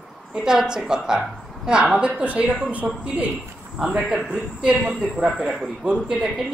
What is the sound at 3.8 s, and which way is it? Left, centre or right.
Speech, centre.